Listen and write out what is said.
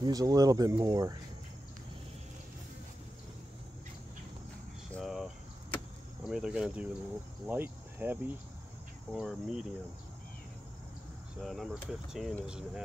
Use a little bit more. So I'm either going to do light, heavy, or medium. So number 15 is an